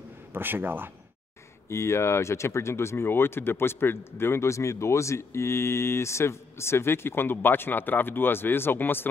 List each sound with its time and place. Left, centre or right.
0.3 s a man's voice: right
1.7 s speech: left